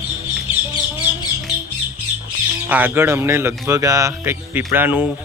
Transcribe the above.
આગળ અમને લગભગ આ કંઈક પીપળાનું.